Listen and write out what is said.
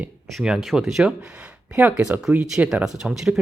중요한 키워드죠. 폐하께서 그 이치에 따라서 정치를